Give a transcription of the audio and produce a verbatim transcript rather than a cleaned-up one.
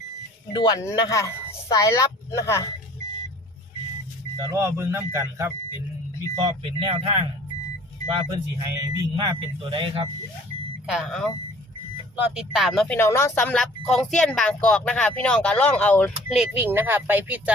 ด่วนนะคะ สายลับนะคะ ก็รอเบิ่งน้ำกันครับ เป็นวิเคราะห์เป็นแนวทาง ว่าเพิ่นสิให้วิ่งมาเป็นตัวใดครับ ค่ะ เอา รอติดตามเนาะพี่น้องเนาะสำหรับของเซียนบางกอกนะคะ พี่น้องก็ลองเอาเลขวิ่งนะคะ ไปพิจ